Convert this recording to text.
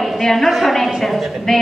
They are not connected. They